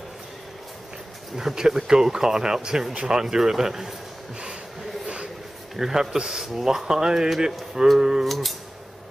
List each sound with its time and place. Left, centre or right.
1.3 s speech: centre
5.0 s a sound: centre
5.8 s speech: centre
8.3 s speech: centre